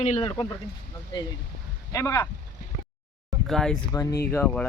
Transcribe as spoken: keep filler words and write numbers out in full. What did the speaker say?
ಇಲ್ಲ, ನಡ್ಕೊಂಡ್ ಬರ್ತೀನಿ. ಏ ಮಗ. ಗಾಯ್ಸ್, ಬನ್ನಿ ಈಗ ಒಳ.